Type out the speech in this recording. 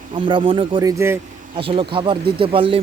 আমরা মনে করি যে আসলে খাবার দিতে পারলে।